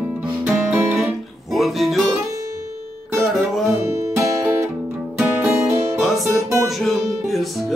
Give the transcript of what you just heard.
Вот идет караван по сыпучим пескам.